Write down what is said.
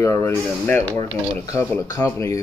We already been networking with a couple of companies.